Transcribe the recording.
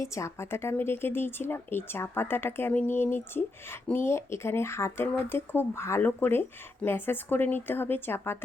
চা পাতাটা আমি রেখে দিয়েছিলাম, এই চা পাতাটাকে আমি নিয়ে নিচ্ছি। নিয়ে এখানে হাতের মধ্যে খুব ভালো করে ম্যাসাজ করে নিতে হবে চা পাতা।